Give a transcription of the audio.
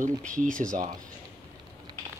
Little pieces off.